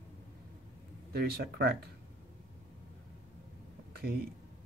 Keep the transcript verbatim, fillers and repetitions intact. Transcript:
There is a crack. Okay.